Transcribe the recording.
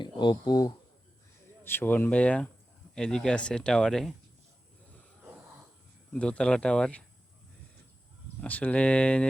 অপু, শোভন ভাইয়া এদিকে আছে টাওয়ারে, দোতলা টাওয়ার। আসলে।